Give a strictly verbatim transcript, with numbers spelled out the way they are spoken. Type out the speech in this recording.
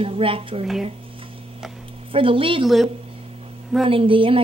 The rack drawer here. For the lead loop, running the M